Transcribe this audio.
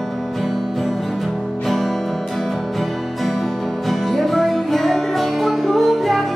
Gdje maju jedra od rublja.